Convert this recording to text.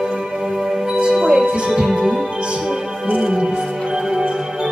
추모의 뜻이 담긴 시의 모입니다.